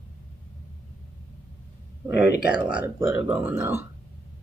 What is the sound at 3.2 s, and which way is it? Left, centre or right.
Speech, centre.